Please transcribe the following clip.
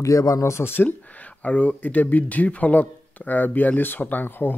Bonus আছিল আৰু এতিয়া বৃদ্ধিৰ ফলত 42%।